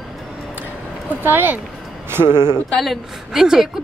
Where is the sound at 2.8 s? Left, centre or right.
Centre.